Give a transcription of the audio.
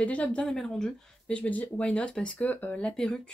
J'ai déjà bien aimé le rendu, mais je me dis why not parce que la perruque.